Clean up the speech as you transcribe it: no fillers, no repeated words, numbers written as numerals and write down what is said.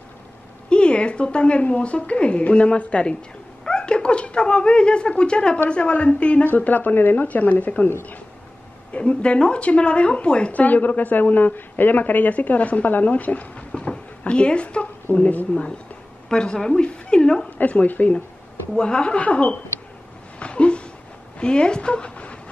¿Y esto tan hermoso qué es? Una mascarilla. Ay, qué cosita más bella esa cuchara, parece a Valentina. Tú te la pones de noche y amanece con ella. De noche me la dejo puesta. Sí, yo creo que esa es una... Ella mascarilla así que ahora son para la noche. Aquí, ¿Y esto? Un esmalte. Pero se ve muy fino. Es muy fino. ¡Wow! ¿Y esto?